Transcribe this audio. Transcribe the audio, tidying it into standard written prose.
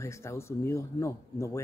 Estados Unidos no voy.